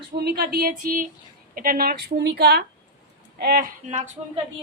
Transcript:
ভূমিকা দিয়েছি, এটা নাক্স ভূমিকা, নাক্স ভূমিকা দিয়ে।